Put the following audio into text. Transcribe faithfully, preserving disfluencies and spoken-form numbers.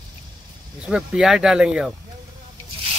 इसमें प्याज डालेंगे अब।